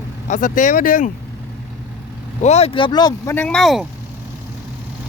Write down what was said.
เอาสเตย์มาดึง โอ้ย เกือบล้ม มันยังเมา